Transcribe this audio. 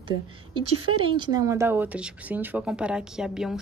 E diferente, né, uma da outra. Tipo, se a gente for comparar aqui a Beyoncé